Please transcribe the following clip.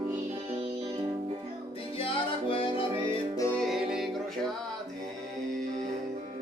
Dichiara guerra re delle crociate.